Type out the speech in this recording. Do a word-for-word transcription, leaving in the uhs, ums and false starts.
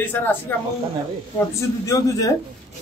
Sir ଆସିକି ଆମକୁ ପ୍ରତିଶ୍ରୁତି ଦିଅନ୍ତୁ ଯେ।